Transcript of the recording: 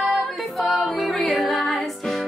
Before we realized.